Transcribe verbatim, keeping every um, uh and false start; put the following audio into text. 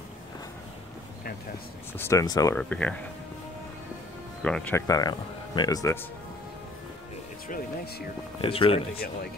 Fantastic. It's a stone cellar over here. If you want to check that out, mate, is this. It's really nice here. It's really nice. To get like.